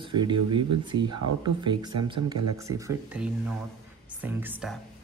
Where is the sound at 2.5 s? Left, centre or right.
Centre.